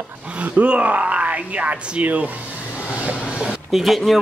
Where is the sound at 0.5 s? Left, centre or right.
Right.